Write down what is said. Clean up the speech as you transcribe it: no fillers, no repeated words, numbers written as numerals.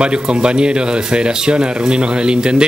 Varios compañeros de Federación a reunirnos con el intendente.